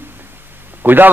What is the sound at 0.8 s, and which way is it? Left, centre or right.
Speech, right.